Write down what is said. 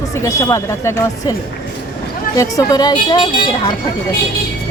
চিকিৎসা বাদ রাখতে আমার ছেলে একশো করে আইসে বুকের হাড় ফাটে গেছে।